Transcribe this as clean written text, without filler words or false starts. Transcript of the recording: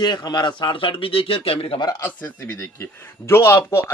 हमारा 60-60 भी देखिए और कैमरिक हमारा 80-80 भी देखिए। जो आपको।